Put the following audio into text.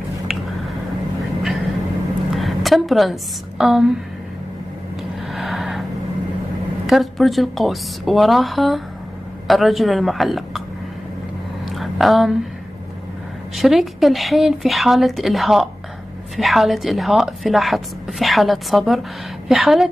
Temperance، كارت برج القوس، وراها الرجل المعلق. شريكك الحين في حالة إلهاء، في حالة إلهاء، في حالة صبر، في حالة.